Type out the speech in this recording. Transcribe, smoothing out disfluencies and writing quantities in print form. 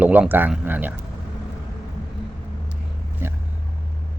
ลงร่องกลางเนี่ย